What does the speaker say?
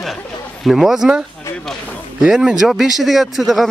نماز نه؟ این من جا بیشی دیگه تو دیگه.